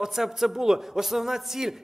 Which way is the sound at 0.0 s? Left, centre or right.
Centre.